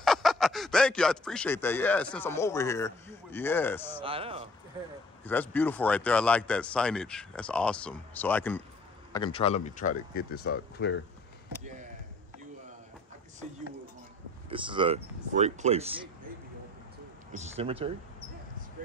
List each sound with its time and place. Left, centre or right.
0.0 s speech: centre
4.0 s speech: centre
5.2 s speech: centre; by 11.0 s left
14.5 s speech: centre
17.3 s speech: centre